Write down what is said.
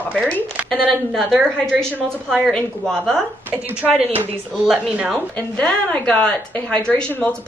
Strawberry. And then another hydration multiplier in guava. If you've tried any of these, let me know. And then I got a hydration multiplier.